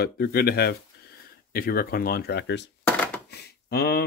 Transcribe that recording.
But they're good to have if you work on lawn tractors.